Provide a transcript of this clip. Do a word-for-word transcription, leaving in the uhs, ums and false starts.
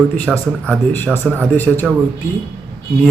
वरती शासन आदेश, शासन आदेशाच्या वरती.